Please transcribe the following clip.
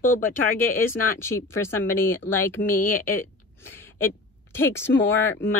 But Target is not cheap for somebody like me. It takes more money.